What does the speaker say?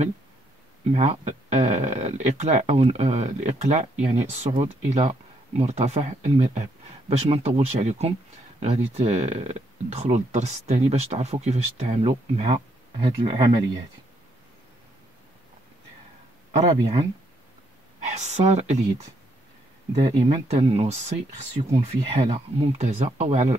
مع الإقلاع أو الإقلاع يعني الصعود إلى مرتفع المرآب. باش ما نطولش عليكم غادي تدخلوا للدرس الثاني باش تعرفوا كيفاش تتعاملوا مع هاد العملية هذه. رابعا، حصار اليد. دائما تنوصي خص يكون في حالة ممتازة أو على.